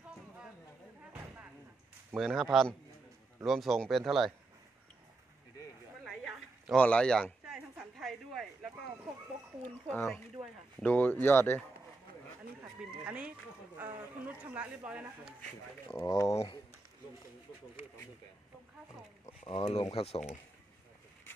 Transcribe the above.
15,000 รวมส่งเป็นเท่าไหร่ มันหลายอย่าง อ๋อหลายอย่าง ใช่ทั้งสันไทยด้วย แล้วก็พวกโป๊กปูนพวกอะไรอย่างนี้ด้วยค่ะ ดูยอดดิ อันนี้ค่ะบิน อันนี้คุณนุชชำระเรียบร้อยแล้วนะคะ อ๋อ รวมค่าส่ง อ๋อ รวมค่าส่ง